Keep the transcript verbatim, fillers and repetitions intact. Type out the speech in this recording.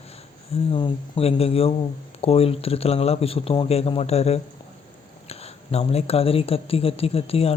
எங்கெங்கேயோ கோயில் திருத்தலங்களாக போய் சுற்றுவோம், கேட்க மாட்டார். நம்மளே கதறி கத்தி கத்தி கத்தி.